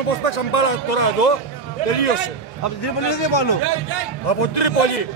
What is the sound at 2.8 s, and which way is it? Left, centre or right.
Speech, left.